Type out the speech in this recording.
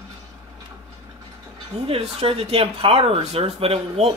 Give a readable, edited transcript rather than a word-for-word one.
I need to destroy the damn powder reserves, but it won't